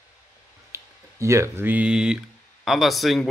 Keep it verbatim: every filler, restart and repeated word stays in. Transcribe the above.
Yeah, the other thing.